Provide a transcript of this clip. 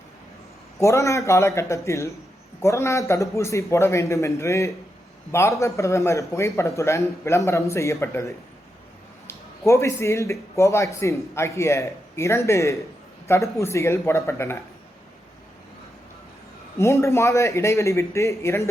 Corona காலகட்டத்தில் corona தடுப்பூசி போட வேண்டும் என்று பாரத பிரதமர் புகைப்படத்துடன் விளம்பரம் செய்யப்பட்டது. கோவிஷீல்டு, கோவாக்சின் ஆகிய இரண்டு தடுப்பூசிகள் போடப்பட்டன. 3 மாத இடைவெளி விட்டு இரண்டு.